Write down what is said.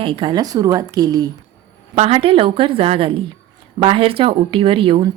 ऐकायला सुरुवात केली. पहाटे लवकर जाग आली. बाहेरच्या ओटीवर येऊन.